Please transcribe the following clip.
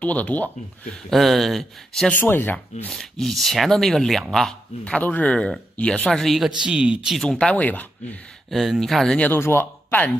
多得多。嗯，对对。先说一下，以前的那个两啊，它都是也算是一个计重单位吧。你看人家都说半。